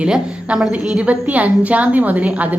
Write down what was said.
നമ്മളത് 25-ാം തീയതി മുതലേ അതിന്.